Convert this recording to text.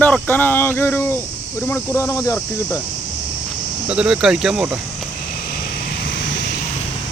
ഇറക്കാനാകെ ഒരു മണിക്കൂർ നേരം മതി ഇറക്കി കിട്ടാൻ. അതിൽ കഴിക്കാൻ പോട്ടെ.